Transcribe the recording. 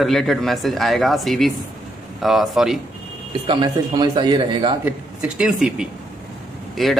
Related message आएगा CV, sorry, इसका message हमेशा ये रहेगा कि 16 CP।